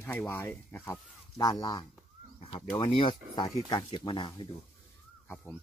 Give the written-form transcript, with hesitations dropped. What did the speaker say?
ให้ไว้นะครับ ด้านล่าง นะครับ เดี๋ยววันนี้มาสาธิตการเก็บมะนาวให้ดู ครับผม